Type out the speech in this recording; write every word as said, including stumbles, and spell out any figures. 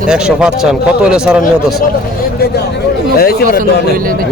একশো পাঁচ চান। কত হলে সারার নিয়ত আছে?